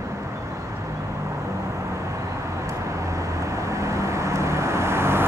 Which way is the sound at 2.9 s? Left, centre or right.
Right.